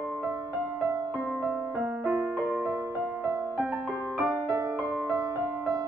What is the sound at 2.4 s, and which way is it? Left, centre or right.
Music, centre.